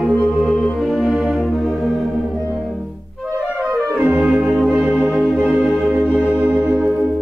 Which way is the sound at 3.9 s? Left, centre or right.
Right.